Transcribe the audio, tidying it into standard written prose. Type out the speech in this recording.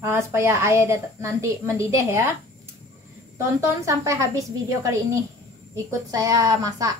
Supaya air dia nanti mendidih ya. Tonton sampai habis video kali ini. Ikut saya masak.